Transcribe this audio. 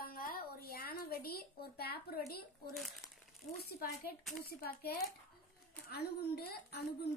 ஒரு யானை வெடி, ஒரு பேப்பர் வெடி, ஒரு ஊசி பாக்கெட், அணுகுண்டு.